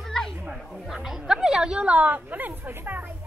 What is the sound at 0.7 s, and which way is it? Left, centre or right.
Chatter, centre.